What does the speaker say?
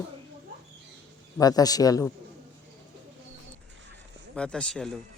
Batasia loop, Batasia loop.